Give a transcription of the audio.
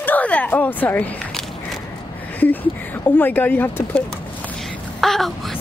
Do that. Oh, sorry. Oh my god, you have to put. Oh.